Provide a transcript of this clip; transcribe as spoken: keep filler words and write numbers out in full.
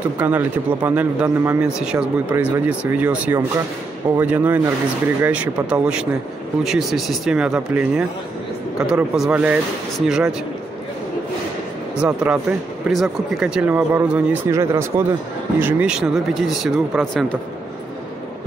YouTube-канале Теплопанель в данный момент сейчас будет производиться видеосъемка о водяной энергосберегающей потолочной лучистой системе отопления, которая позволяет снижать затраты при закупке котельного оборудования и снижать расходы ежемесячно до пятидесяти двух процентов.